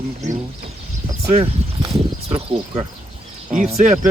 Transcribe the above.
А це страховка. І це опять.